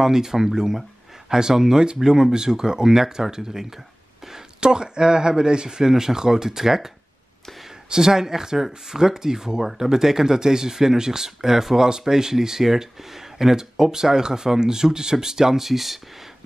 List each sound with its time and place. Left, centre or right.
0.0 s speech: centre
7.9 s speech: centre